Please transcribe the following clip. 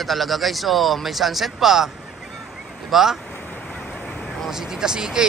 Talaga guys, oh, may sunset pa. Diba? Oh, si Tita CK.